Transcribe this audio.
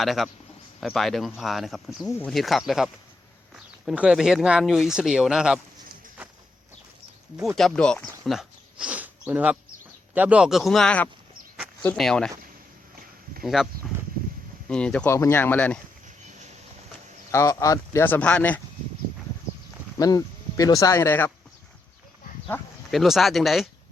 นะครับ ปลายๆเดือนกุมภานะครับ โอ้ เพิ่นเฮ็ดคักเลยครับ เพิ่นเคยไปเฮ็ดงานอยู่อิสราเอลนะครับ บู้ จับดอกนะ เบิ่งนะครับ จับดอกเกือบคุงาครับ สุดแนวนะ นี่ครับ นี่เจ้าของเพิ่นย่างมาแล้วนี่ เอา เดี๋ยวสัมภาษณ์เนี่ย มันเป็นรสชาติจั่งใดครับ ฮะ เป็นรสชาติจั่งใด